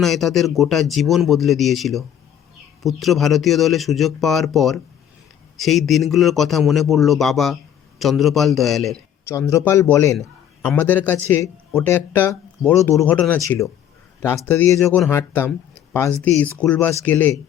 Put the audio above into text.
তাদের গোটা জীবন বদলে দিয়েছিল। পুত্র ভারতীয় দলে সুযোগ পাওয়ার পর সেই দিনগুলোর কথা মনে পড়ল বাবা চন্দ্রপাল দয়ালের। চন্দ্রপাল বলেন, আমাদের কাছে ওটা একটা বড় দুর্ঘটনা ছিল। রাস্তা দিয়ে যখন হাঁটতাম, পাশ দিয়ে স্কুল বাস গেলে।